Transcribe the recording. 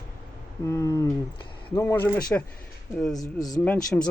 Ну, може, ми ще зменшимо.